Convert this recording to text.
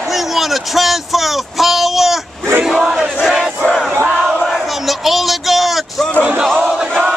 We want a transfer of power. We want a transfer of power. From the oligarchs. From the oligarchs.